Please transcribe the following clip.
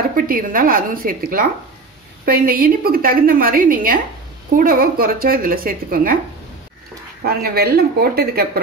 கருப்பட்டி இருந்தாலும் அதுவும் சேர்த்துக்கலாம். இப்போ இந்த இனிப்புக்கு தகுந்த மாதிரி நீங்கள் கூடவோ குறைச்சோ இதில் சேர்த்துக்கோங்க. பாருங்கள், வெல்லம் போட்டதுக்கப்புறம்.